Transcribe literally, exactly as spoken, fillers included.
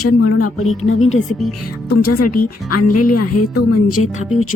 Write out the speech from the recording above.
म्हणून आपण एक नवीन रेसिपी तुमच्यासाठी आणलेली आहे, तो म्हणजे थापीव.